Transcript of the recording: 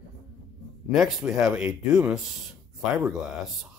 Next, we have a Dumas fiberglass.